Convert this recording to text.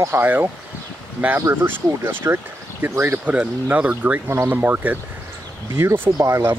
Ohio, Mad River School District, getting ready to put another great one on the market. Beautiful bi-level.